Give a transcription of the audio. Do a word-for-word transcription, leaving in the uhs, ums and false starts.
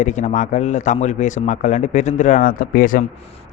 இருக்கிற மக்கள், தமிழ் பேசும் மக்கள் என்று பெருந்திரளான பேசும்.